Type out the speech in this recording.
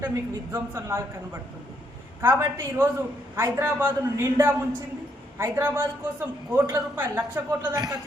మీకు విధ్వంసంలాగా కనబడుతుంది. కాబట్టి ఈరోజు హైదరాబాదును నిండా ముంచింది. హైదరాబాద్ కోసం కోట్ల రూపాయలు, లక్ష కోట్ల దాకా.